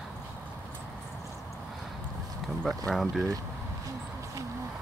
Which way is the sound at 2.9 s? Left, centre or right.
Centre.